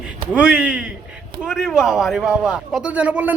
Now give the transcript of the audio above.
We ওরে বাবা রে বাবা, কত যেন বললেন?